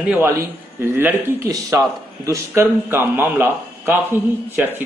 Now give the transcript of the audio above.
वाली लड़की के साथ दुष्कर्म का मामला काफी ही चर्चित।